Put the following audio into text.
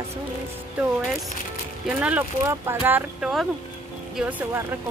Todo eso. Yo no lo puedo pagar todo. Dios se va a recompensar.